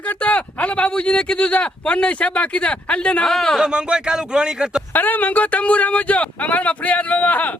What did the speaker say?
કરતો. હાલો, બાબુજીને કીધું છે, ફોન નો હિસાબ બાકી છે, હાલ દે ના હોય તો. તો મંગોય કાલ ઉઘરાણી કરતો. અરે મંગો તંબુરામાં જો, અમાર મફળી હાલ વાહ.